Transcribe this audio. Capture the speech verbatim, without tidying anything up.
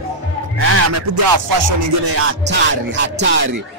Eh, amepiga fashion nyingine ya hatari hatari.